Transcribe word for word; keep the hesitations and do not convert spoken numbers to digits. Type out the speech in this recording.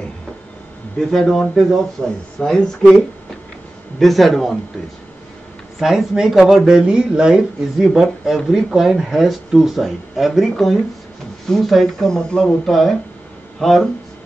Disadvantage of science, science के disadvantage. Science make our daily life easy, but every coin has two side. Every coin two side का मतलब होता है हर।